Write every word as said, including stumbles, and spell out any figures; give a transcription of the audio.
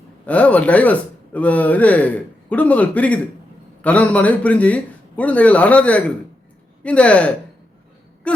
Divorce, இது குடும்பங்கள் பிரிக்குது, கணவன் மனைவி பிரிஞ்சு குழந்தைகள் அனாதையாகிறது. இந்த.